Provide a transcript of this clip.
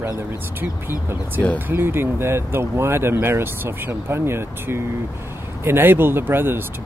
Brother, it's two people. It's including the wider Marists of Champagnat to enable the brothers to